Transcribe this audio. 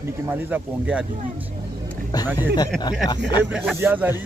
Nikimaliza kuongea delete. Unaget? Everybody has a reason.